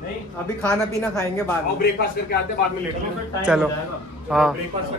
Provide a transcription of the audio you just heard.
अभी खाना पीना खाएंगे बाद में। ब्रेकफास्ट करके आते हैं बाद में लेट। चलो हाँ।